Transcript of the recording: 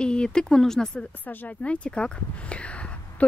И тыкву нужно сажать, знаете как? То